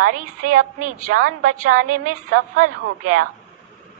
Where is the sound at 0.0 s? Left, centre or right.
Right.